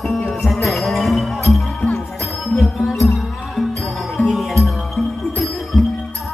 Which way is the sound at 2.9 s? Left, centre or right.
Centre.